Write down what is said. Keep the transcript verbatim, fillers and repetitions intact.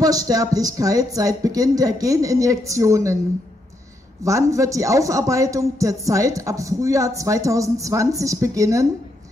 Übersterblichkeit seit Beginn der Geninjektionen? Wann wird die Aufarbeitung der Zeit ab Frühjahr zweitausendzwanzig beginnen?